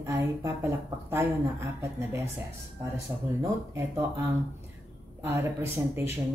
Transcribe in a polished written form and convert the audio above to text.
Ay papalakpak tayo ng apat na beses. Para sa whole note, ito ang representation.